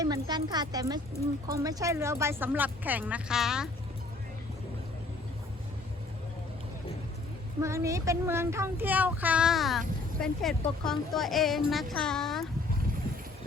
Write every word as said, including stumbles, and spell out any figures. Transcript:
เหมือนกันค่ะ แต่ไม่คงไม่ใช่เรือใบสำหรับแข่งนะคะ เมืองนี้เป็นเมืองท่องเที่ยวค่ะ เป็นเขตปกครองตัวเองนะคะ